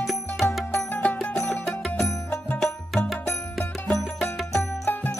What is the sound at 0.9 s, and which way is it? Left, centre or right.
Music, left.